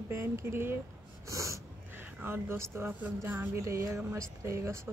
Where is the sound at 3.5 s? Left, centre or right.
Right.